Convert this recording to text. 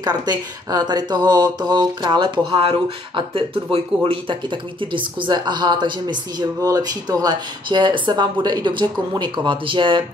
Karty tady toho krále poháru a tu dvojku holí, tak i takový ty diskuze, aha, takže myslí, že by bylo lepší tohle, že se vám bude i dobře komunikovat, že